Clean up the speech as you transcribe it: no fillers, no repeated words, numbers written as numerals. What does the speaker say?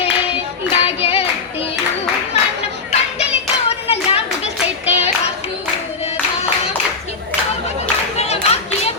ഭാഗ്യത്തിരുമണ്ണം പന്തലിൽ തോരണ ലാമ്പുകൾ ചേർത്ത്. മംഗളമാക്കിയ.